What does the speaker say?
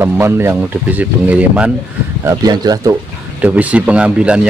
Teman yang divisi pengiriman, tapi yang jelas tuh divisi pengambilan.